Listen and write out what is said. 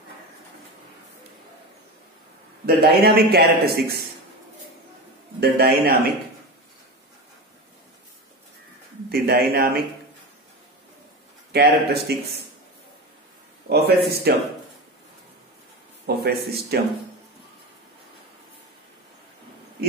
The dynamic characteristics, the dynamic characteristics of a system.